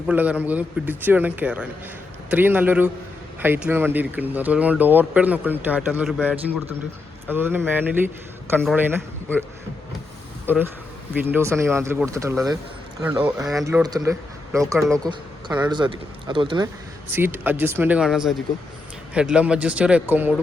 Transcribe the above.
ഉള്ള കാരണം നമുക്കൊന്ന് പിടിച്ച് വേണം കയറാൻ. അത്രയും നല്ലൊരു ഹൈറ്റിലാണ് വണ്ടി ഇരിക്കുന്നത്. അതുപോലെ നമ്മൾ ഡോർ പേഡ് നോക്കണം, ടാറ്റ എന്നൊരു ബാഡ്ജിങ് കൊടുത്തിട്ടുണ്ട്. അതുപോലെ തന്നെ മാനുവലി കൺട്രോൾ ചെയ്യുന്ന ഒരു വിൻഡോസാണ് ഈ വാഹനത്തിൽ കൊടുത്തിട്ടുള്ളത്. ഹാൻഡിൽ കൊടുത്തിട്ടുണ്ട്. ലോക്ക് അൺലോക്കും കാണാനായിട്ട് സാധിക്കും. അതുപോലെ തന്നെ സീറ്റ് അഡ്ജസ്റ്റ്മെൻറ്റ് കാണാൻ സാധിക്കും. Head lamp adjuster, echo mode.